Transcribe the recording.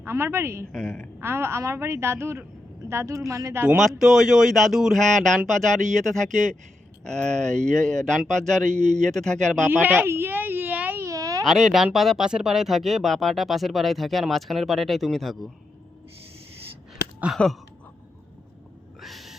আমার বাড়ি? হ্যাঁ। আমার বাড়ি দাদুর, দাদুর মানে দাদুর। তোমার তো ওই যে ওই দাদুর, হ্যাঁ, ডান পা যার ইয়েতে থাকে, ইয়ে ডান পা যার ইয়েতে থাকে, আর বাপাটা ইয়ে ইয়ে ইয়ে। আরে ডান পাটা পাশের পাড়ায় থাকে, বা পাটা পাশের পাড়ায় থাকে, আর মাঝখানের পাড়াটাই তুমি থাকো।